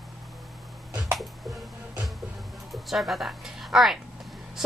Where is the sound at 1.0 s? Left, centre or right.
Centre.